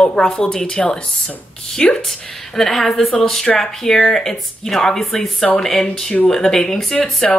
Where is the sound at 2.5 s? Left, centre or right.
Centre.